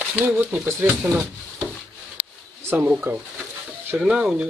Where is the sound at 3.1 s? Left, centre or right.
Right.